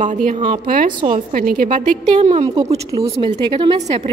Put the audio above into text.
बाद यहाँ पर सॉल्व करने के बाद देखते हैं हमको कुछ क्लूज मिलते हैं। तो मैं सेपरेट।